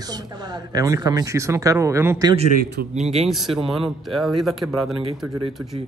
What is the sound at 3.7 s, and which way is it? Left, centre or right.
Speech, centre.